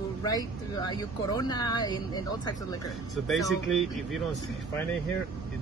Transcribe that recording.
Right? You Corona and all types of liquor. So basically, if you don't find it here,